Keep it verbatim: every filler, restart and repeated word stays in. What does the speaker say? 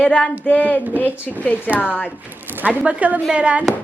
Beren'de ne çıkacak? Hadi bakalım Beren.